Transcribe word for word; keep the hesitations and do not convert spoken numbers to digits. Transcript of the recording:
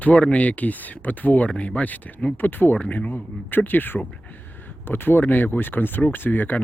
Потворний якийсь, потворний, бачите? Ну, потворний, ну, чорті що, бля. Потворний якусь конструкцію, яка.